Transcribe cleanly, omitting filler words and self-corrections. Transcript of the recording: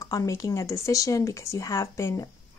on making a decision because you have been